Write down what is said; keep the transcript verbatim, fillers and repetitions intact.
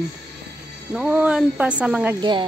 Noon pa sa mga guests.